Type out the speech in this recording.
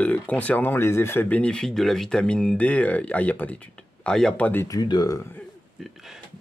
Concernant les effets bénéfiques de la vitamine D, il n'y a pas d'études. Ah, il n'y a pas d'études.